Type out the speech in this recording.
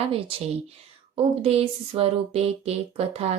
આવે છે. ઉપદેશ સ્વરૂપે કે કથા.